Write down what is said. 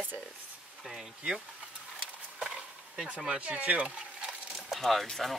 Thank you. Thanks so much, you too. Hugs. I don't.